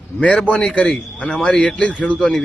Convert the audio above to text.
મહેરબાની કરી અને અમારી એટલી જ ખેડૂતોની.